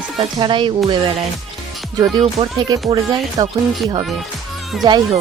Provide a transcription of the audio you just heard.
রাস্তা ছাড়াই উড়ে বেড়ায়। যদি উপর থেকে পড়ে যায় তখন কি হবে? যাই হোক।